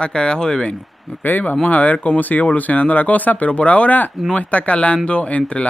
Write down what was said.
a Cagajo de Venus. ¿Okay? Vamos a ver cómo sigue evolucionando la cosa, pero por ahora no está calando entre la